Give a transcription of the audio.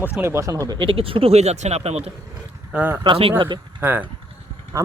সময় বসানো হবে, এটা কি ছোট হয়ে যাচ্ছে না আপনার মতে প্রাথমিকভাবে? হ্যাঁ।